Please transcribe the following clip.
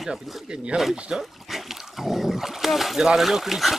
Inteligentní, hele, vidíš to? Dělá na něho klíč.